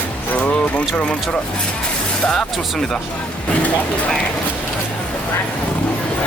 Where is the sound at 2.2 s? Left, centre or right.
Centre.